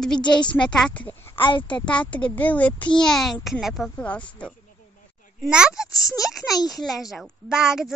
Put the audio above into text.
Widzieliśmy Tatry, ale te Tatry były piękne po prostu. Nawet śnieg na nich leżał. Bardzo.